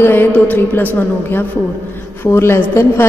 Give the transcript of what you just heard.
गए तो 3 + 1 हो गया 4, 4 लेस देन 5।